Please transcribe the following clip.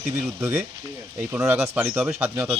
টিভির উদ্যোগে এই 15 আগস্ট পালিত হবে স্বাধীনতা।